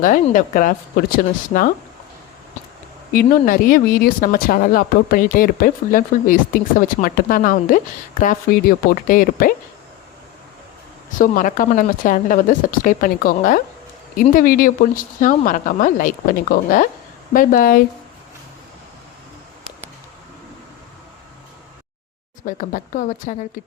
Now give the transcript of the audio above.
இந்த கிராஃப்ட் பிடிச்சிருந்துச்சுன்னா இன்னும் நிறைய வீடியோஸ் நம்ம சேனலில் அப்லோட் பண்ணிகிட்டே இருப்பேன். Full and full waste திங்ஸை வச்சு மட்டும்தான் நான் வந்து கிராஃப்ட் வீடியோ போட்டுகிட்டே இருப்பேன். ஸோ மறக்காமல் நம்ம சேனலை வந்து சப்ஸ்கிரைப் பண்ணிக்கோங்க. இந்த வீடியோ பிடிச்சிச்சுன்னா மறக்காமல் லைக் பண்ணிக்கோங்க. Bye bye. Welcome back to our channel.